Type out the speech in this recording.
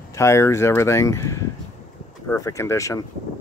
Tires, everything, perfect condition.